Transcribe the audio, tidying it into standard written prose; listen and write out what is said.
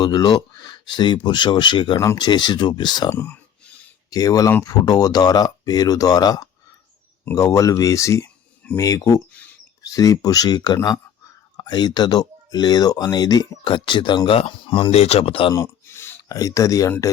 రోజులో స్త్రీ పురుష వశీకరణం చేసి చూపిస్తాను. కేవలం ఫోటో ద్వారా, పేరు ద్వారా గవ్వలు వేసి మీకు స్త్రీ పురుషీకరణ అవుతుందో లేదో అనేది ఖచ్చితంగా ముందే చెబుతాను. అవుతుంది అంటే.